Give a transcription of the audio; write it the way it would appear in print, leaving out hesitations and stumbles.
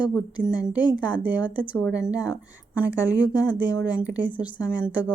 పుట్టిందంటే ఇంకా ఆ దేవత చూడండి, మన కలియుగ దేవుడు వెంకటేశ్వర స్వామి ఎంత గొప్ప.